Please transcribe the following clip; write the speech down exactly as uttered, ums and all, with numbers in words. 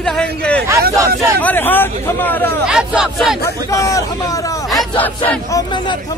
रहेंगे। अरे हक हमारा, अधिकार हमारा और मेहनत।